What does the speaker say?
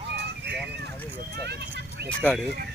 Yercaud.